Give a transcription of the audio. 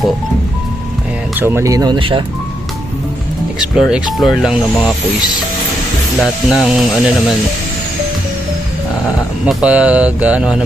Po. Ayan, so malinaw na siya. Explore explore lang ng mga quiz. Lahat ng ano naman, mapag ano.